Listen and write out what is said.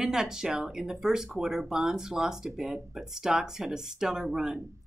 In a nutshell, in the first quarter, bonds lost a bit, but stocks had a stellar run.